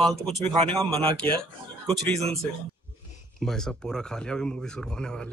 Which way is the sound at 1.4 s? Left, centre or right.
Centre.